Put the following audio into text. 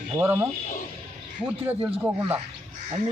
ఘోరము. పూర్తిగా తెలుసుకోకుండా అన్ని.